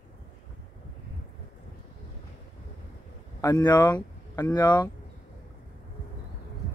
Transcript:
안녕, 안녕.